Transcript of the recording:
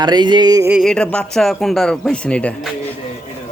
আর এই যে এটা বাচ্চা কোনটার পাইছেন এটা?